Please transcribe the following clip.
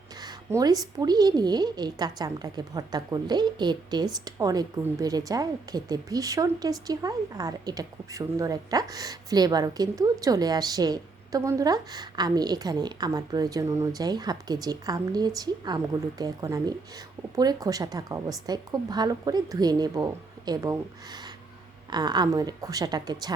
মরিচ পুড়িয়ে নিয়ে এই কাঁচা আমটাকে ভর্তা করলে এর টেস্ট অনেক গুণ বেড়ে যায়, খেতে ভীষণ টেস্টি হয় আর এটা খুব সুন্দর একটা ফ্লেভারও কিন্তু চলে আসে। তো বন্ধুরা, আমি এখানে আমার প্রয়োজন অনুযায়ী হাফ কেজি আম নিয়েছি। আমগুলোকে এখন আমি উপরে খোসা থাকা অবস্থায় খুব ভালো করে ধুয়ে নেব এবং আমের খোসাটাকে।